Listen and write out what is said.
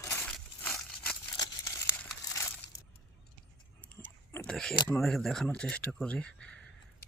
দেখি আপনাদেরকে দেখানোর চেষ্টা করি।